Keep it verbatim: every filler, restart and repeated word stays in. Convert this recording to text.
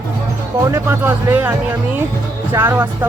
पावणे पाच वाजले आणि आम्ही चार वाजता.